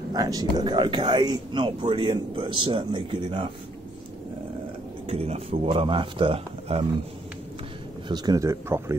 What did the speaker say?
Actually look okay, not brilliant, but certainly good enough. Good enough for what I'm after. If I was going to do it properly,